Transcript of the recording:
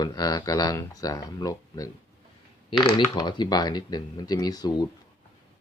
R กำลัง3ลบ1นี่ตรงนี้ขออธิบายนิดหนึ่งมันจะมีสูตร